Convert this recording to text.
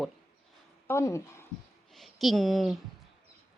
ด ต้น กิ่ง